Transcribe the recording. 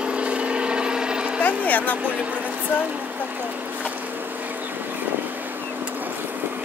Да не, она более провинциальная такая.